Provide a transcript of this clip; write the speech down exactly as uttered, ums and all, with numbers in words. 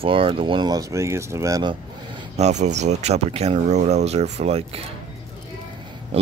Far. The one in Las Vegas, Nevada, off of uh, Tropicana Road. I was there for like